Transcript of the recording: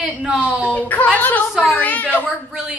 No. I'm so sorry, Bill. We're really